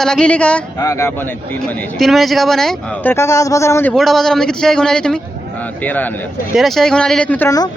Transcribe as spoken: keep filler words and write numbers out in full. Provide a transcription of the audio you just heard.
लागलेली का? हा, गाभण आहे, तीन महिन्याची. तीन महिन्याची गाभण आहे. हो. तर काका, आज बाजारामध्ये, बोर्डा बाजारामध्ये किती शेळ्या घेऊन आले तुम्ही? हा, तेरा आणल्या. तेरा शेळ्या घेऊन आलेले आहेत मित्रांनो.